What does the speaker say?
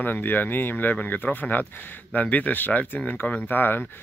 Die er nie im Leben getroffen hat, dann bitte schreibt in den Kommentaren.